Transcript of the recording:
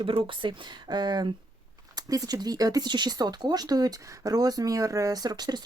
Брукси. 1600 коштують, розмір 44.